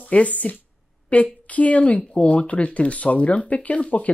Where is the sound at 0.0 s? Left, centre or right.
Left.